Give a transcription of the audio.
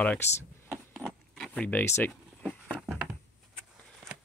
Products. Pretty basic.